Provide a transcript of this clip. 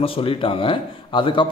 சொல்லிட்டாங்க. அதுக்கப்புறம்.